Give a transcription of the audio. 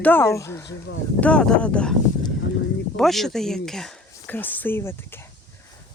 Да. Держит же вату. Да. Оно не ползет вниз. Бачите, Яке красиве таке.